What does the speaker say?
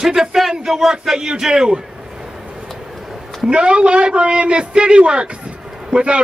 To defend the work that you do. No library in this city works without